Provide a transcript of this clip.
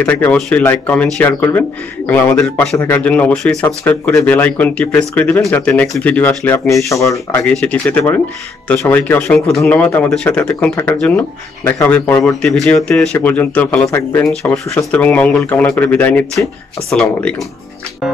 থাকে অবশ্যই like, comment, share করবেন এবং আমাদের পাশে থাকার জন্য অবশ্যই সাবস্ক্রাইব করে বেল আইকনটি প্রেস করে দিবেন, যাতে নেক্সট ভিডিও আসলে আপনি সবার আগে সেটি পেতে পারেন। তো সবাইকে অসংখ্য ধন্যবাদ আমাদের সাথে এতক্ষণ থাকার জন্য। দেখা হবে পরবর্তী ভিডিওতে, সে পর্যন্ত ভালো থাকবেন, সবার সুস্বাস্থ্য এবং মঙ্গল কামনা করে বিদায় নিচ্ছি। আসসালামু আলাইকুম।